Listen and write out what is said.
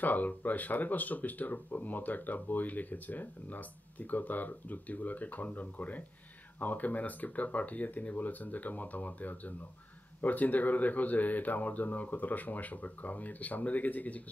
প্রায় 550 পৃষ্ঠার মতো একটা বই লিখেছে নাস্তিকতার যুক্তিগুলোকে খণ্ডন করে। আমাকে ম্যানুস্ক্রিপ্টটা পাঠিয়ে তিনি বলেছেন যে একটা মতামত দেওয়ার জন্য। এবার চিন্তা করে দেখো যে এটা আমার জন্য কতটা সময় সাপেক্ষ। আমি এটা সামনে রেখেছি, কিছু কিছু।